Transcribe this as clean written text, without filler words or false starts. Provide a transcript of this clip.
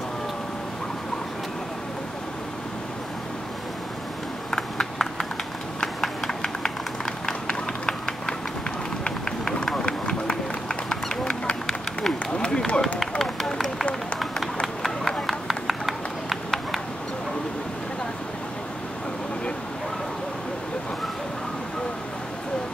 おい、本当に怖い。なるほどね。